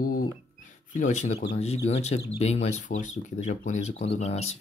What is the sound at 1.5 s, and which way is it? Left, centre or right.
Speech, left.